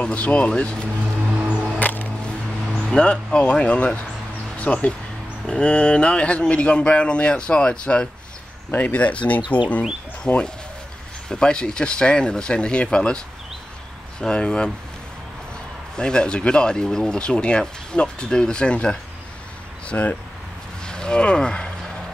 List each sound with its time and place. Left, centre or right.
0.0 s speech: left
1.8 s music: left
2.8 s speech: centre
10.2 s speech: centre
14.2 s speech: centre
16.0 s speech: centre
20.8 s speech: centre